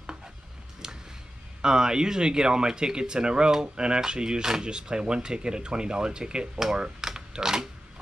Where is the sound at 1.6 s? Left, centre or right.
Centre.